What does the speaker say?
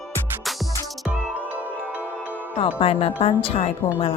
ต่อไปมาปั้นชายพวงมาลัย